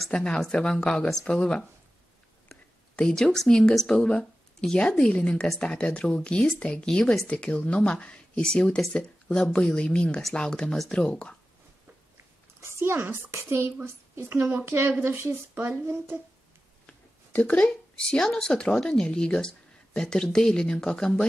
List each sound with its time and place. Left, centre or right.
0.1 s speech: centre
12.5 s a woman's voice: right
16.8 s a sound: left
17.6 s speech: centre